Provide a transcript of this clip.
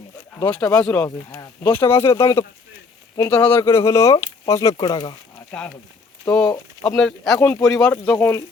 10টা বাছুর আছে। হ্যাঁ। 10টা বাছুরের দামই তো 50,000 করে হলো 5 লক্ষ টাকা। তা হবে। তো আপনার এখন পরিবার যখন